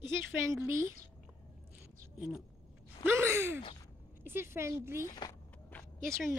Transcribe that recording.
Is it friendly? You know. Mama! Is it friendly? Yes or no?